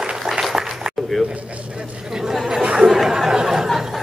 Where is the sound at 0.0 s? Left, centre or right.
Centre.